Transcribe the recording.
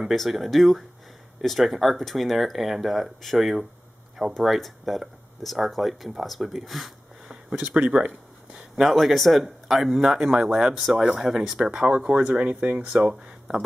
I'm basically going to do is strike an arc between there and show you how bright that this arc light can possibly be, which is pretty bright. Now, like I said, I'm not in my lab, so I don't have any spare power cords or anything, so.